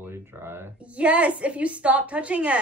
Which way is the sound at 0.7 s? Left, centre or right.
Right.